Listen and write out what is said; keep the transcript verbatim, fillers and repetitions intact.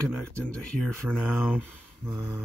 Connect into here for now. Uh,